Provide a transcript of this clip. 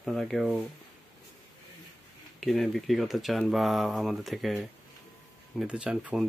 আপনারা কেউ কিনে বিক্রি করতে চান বা আমাদের থেকে নিতে চান, ফোন।